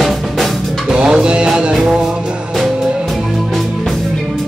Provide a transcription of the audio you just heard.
Долгая дорога.